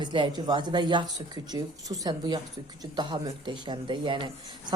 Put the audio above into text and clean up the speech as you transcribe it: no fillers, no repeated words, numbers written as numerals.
Təmizləyici vasitə və yağ sökücü, xüsusən bu yağ sökücü daha möhtəşəmdir. Yəni.